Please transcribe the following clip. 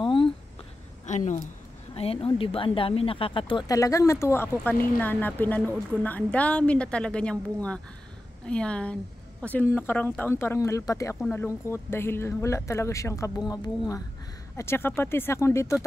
Ano, ayan oh, di ba ang dami, nakakatuwa. Talagang natuwa ako kanina na pinanood ko na ang dami na talaga niyang bunga. Ayan. Kasi nung nakaraang taon parang pati ako nalungkot dahil wala talaga siyang kabunga-bunga. At saka pati sa kung dito.